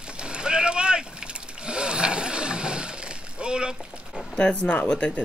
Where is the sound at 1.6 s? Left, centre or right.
Centre.